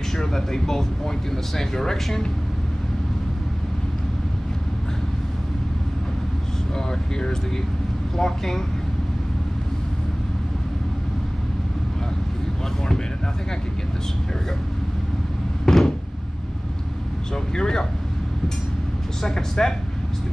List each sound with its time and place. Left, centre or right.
0.1 s speech: centre
6.7 s speech: centre
15.6 s door: centre
17.3 s speech: centre
19.2 s speech: centre